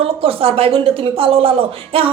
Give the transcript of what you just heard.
লোক করছো, আর ভাই বোনটা তুমি পালো লালো। এখন।